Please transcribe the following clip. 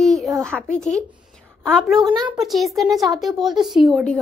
Happy थी। आप लोग ना परचेज़ करना चाहते हो, बोलते COD।